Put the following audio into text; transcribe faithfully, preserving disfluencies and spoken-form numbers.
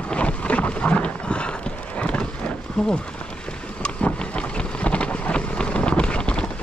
Oh.